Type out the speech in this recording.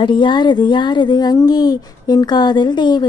அடி யாரது யாரது அங்கே என் காதல் தேவ.